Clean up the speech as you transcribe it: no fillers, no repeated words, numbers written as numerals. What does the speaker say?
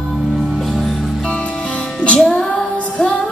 Just